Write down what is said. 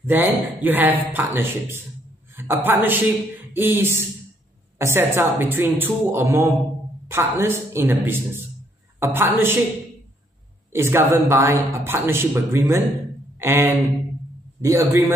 Then you have partnerships. A partnership is a setup between two or more partners in a business. A partnership is governed by a partnership agreement, and the agreement